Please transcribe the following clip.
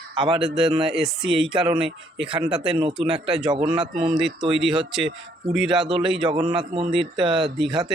আবার এসছি এই কারণে, এখানটাতে নতুন একটা জগন্নাথ মন্দির তৈরি হচ্ছে। পুরীর আদলেই জগন্নাথ মন্দিরটা দীঘাতে।